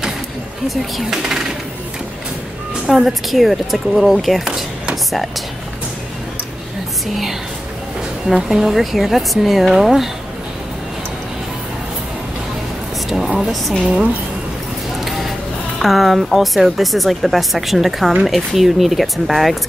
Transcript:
These are cute. Oh, that's cute. It's like a little gift set. Let's see. Nothing over here that's new. Still all the same. Also, this is like the best section to come if you need to get some bags.